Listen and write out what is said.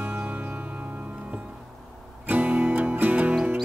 (no speech)